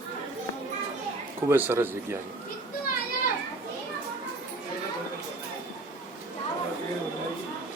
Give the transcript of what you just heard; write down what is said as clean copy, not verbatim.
ખૂબ જ સરસ જગ્યા છે.